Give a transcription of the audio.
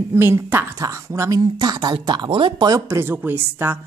Mentata, una mentata al tavolo. E poi ho preso questa.